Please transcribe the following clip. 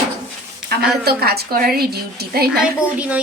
আমাদের তো কাজ করারই ডিউটি, তাই না? আমি বৌদি নই।